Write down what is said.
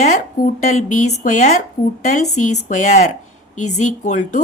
கூட்டல் B square கூட்டல் C square is equal to.